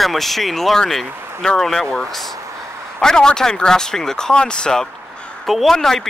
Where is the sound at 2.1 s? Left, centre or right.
Centre.